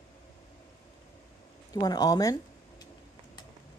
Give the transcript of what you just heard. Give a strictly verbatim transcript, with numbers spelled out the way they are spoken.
You want an almond?